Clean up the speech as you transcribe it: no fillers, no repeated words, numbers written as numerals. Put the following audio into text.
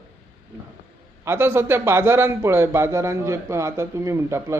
ना. आतां सद्या बाजारान पळय, बाजारान जे आतां तुमी म्हणटा.